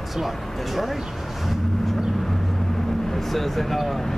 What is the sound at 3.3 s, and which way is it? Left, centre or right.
Speech, centre.